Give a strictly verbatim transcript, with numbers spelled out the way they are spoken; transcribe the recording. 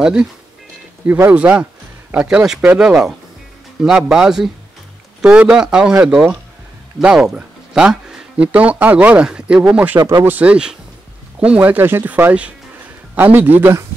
E vai usar aquelas pedras lá, ó, na base toda ao redor da obra, tá? Então agora eu vou mostrar para vocês como é que a gente faz a medida.